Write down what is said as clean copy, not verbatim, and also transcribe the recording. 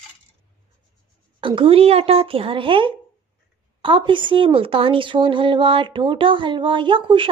अंगूरी आटा तैयार है। आप इसे मुल्तानी सोन हलवा, डोडा हलवा या खुशा।